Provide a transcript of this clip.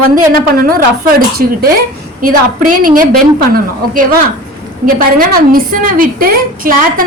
வந்து என்ன பண்ணணும், ரஃப் அடிச்சுக்கிட்டு இதை அப்படியே நீங்கள் பெண்ட் பண்ணணும். ஓகேவா? இங்கே பாருங்க, நான் மிஷினை விட்டு கிளாத்தை.